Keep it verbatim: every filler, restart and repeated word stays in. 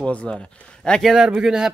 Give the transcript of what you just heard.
Ishqibozlari. Akalar, bugun.